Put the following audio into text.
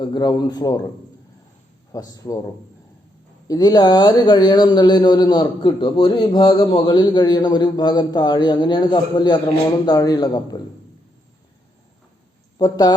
Ground floor, first ഫ്ലോറും. ഇതിൽ ആര് കഴിയണം എന്നുള്ളതിന് ഒരു നറുക്കിട്ടു. അപ്പോൾ ഒരു വിഭാഗം മുകളിൽ കഴിയണം, ഒരു വിഭാഗം താഴെ. അങ്ങനെയാണ് കപ്പൽ യാത്ര, മുകളും താഴെയുള്ള കപ്പൽ. അപ്പോൾ